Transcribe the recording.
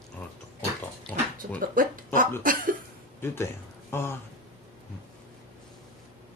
あった、あった。ちょっと、あ、出たやん。あ。